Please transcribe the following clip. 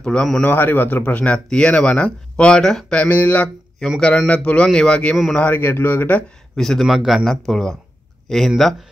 පුළුවන්. මොනවා හරි වතුර ප්‍රශ්නයක් තියෙනවා නම් ඔයාට පැමිණිල්ලක් යොමු කරන්නත් පුළුවන්. ඒ වගේම මොනවා හරි ගැටලුවකට විසඳුමක් ගන්නත් පුළුවන්. ඒ හින්දා.